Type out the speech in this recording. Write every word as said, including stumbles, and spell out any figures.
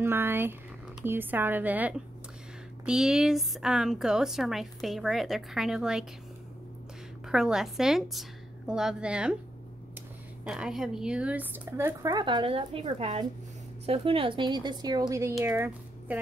My use out of it. These um, ghosts are my favorite. They're kind of like pearlescent. Love them. And I have used the crap out of that paper pad. So who knows, maybe this year will be the year that